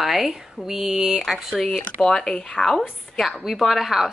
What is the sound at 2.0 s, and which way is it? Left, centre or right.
Speech, centre.